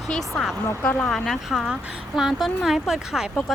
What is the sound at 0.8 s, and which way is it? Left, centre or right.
Speech, left.